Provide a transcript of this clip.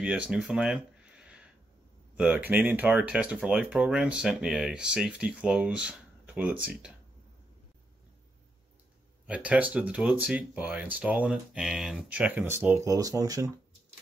CVS Newfoundland. The Canadian Tire Tested for Life program sent me a SafetyClose toilet seat. I tested the toilet seat by installing it and checking the slow close function.